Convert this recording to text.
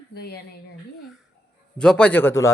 गैया नाही झाली. झोपायचे का तुला?